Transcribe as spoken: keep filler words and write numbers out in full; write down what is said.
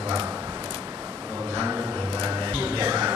หวัด รวมทั้งหน่วยงานในที่ในการ